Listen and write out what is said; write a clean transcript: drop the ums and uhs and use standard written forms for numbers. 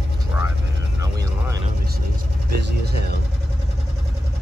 Driving. Now we in line, obviously. It's busy as hell.